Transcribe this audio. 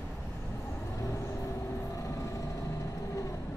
(no speech)